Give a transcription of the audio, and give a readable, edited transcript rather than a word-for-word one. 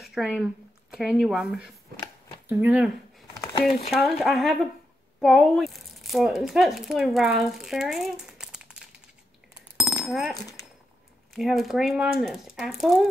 Stream Candywums. I'm gonna do this challenge. I have a bowl. Well, that's blue raspberry. Alright. You have a green one that's apple.